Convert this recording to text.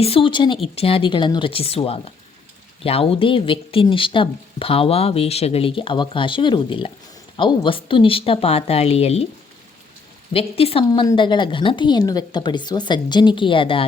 ಅಧಿಸೂಚನೆ ಇತ್ಯಾದಿಗಳನ್ನು ರಚಿಸುವಾಗ ಯಾವುದೇ ವ್ಯಕ್ತಿನಿಷ್ಠ ಭಾವಾವೇಶಗಳಿಗೆ ಅವಕಾಶವಿರುವುದಿಲ್ಲ. ಅವು ವಸ್ತುನಿಷ್ಠ ಪಾತಳಿಯಲ್ಲಿ ವ್ಯಕ್ತಿ ಸಂಬಂಧಗಳ ಘನತೆಯನ್ನು ವ್ಯಕ್ತಪಡಿಸುವ ಸಜ್ಜನಿಕೆಯದಾಗಿ.